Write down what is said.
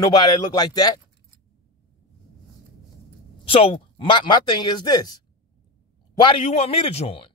Nobody that look like that. So my thing is this. Why do you want me to join?